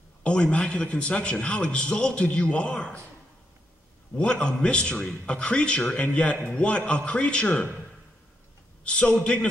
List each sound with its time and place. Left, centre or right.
0.2 s a man's voice: centre
4.2 s a man's voice: centre
8.8 s a man's voice: centre